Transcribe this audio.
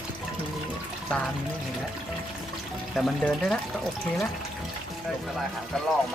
มีตามีไม่เห็นแล้ว แต่มันเดินได้แล้วก็โอเคแล้ว ลายหางกระรอก